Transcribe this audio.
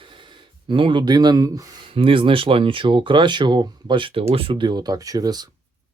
Ну, людина не знайшла нічого кращого. Бачите, ось сюди, отак, через.